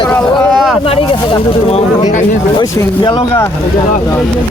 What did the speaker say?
গেল গা।